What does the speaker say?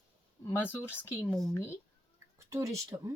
Mazurskiej Mumii. Któryś to?